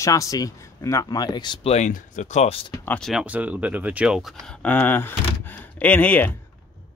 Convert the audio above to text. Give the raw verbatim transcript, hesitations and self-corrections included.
Chassis, and that might explain the cost. Actually, that was a little bit of a joke. Uh, in here,